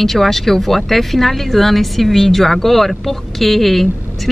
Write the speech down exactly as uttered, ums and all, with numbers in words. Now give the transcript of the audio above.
Gente, eu acho que eu vou até finalizando esse vídeo agora, porque